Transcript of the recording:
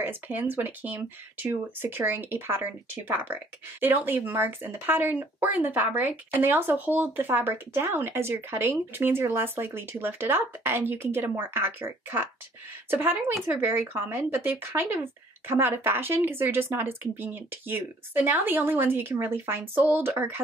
As pins when it came to securing a pattern to fabric. They don't leave marks in the pattern or in the fabric, and they also hold the fabric down as you're cutting, which means you're less likely to lift it up and you can get a more accurate cut. So pattern weights are very common, but they've kind of come out of fashion because they're just not as convenient to use. So now the only ones you can really find sold are